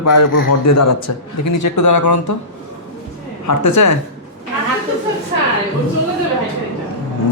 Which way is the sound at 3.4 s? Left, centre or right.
Left.